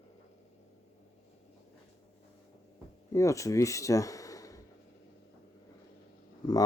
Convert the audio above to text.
I oczywiście.